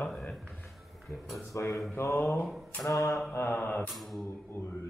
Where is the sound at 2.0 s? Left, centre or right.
Left.